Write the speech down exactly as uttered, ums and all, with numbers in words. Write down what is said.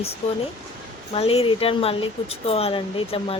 తీసుకొని మళ్ళీ రిటర్న్ మళ్ళీ కుచ్చుకోవాలండి. ఇట్లా.